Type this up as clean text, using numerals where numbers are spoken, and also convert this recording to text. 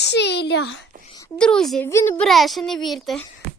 Шиля. Друзі, він бреше, не вірте.